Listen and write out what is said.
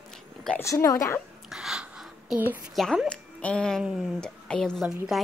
You guys should know that. If, yeah, and I love you guys.